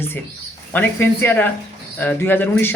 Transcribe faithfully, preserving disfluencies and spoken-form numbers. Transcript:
অনেক ফেন্সিয়াররা দুই হাজার উনিশ।